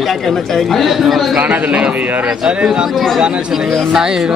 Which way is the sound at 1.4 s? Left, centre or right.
Right.